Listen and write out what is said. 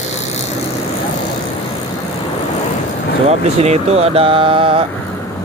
Sebab di sini itu ada.